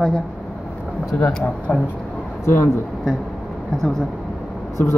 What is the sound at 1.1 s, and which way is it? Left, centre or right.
Speech, left.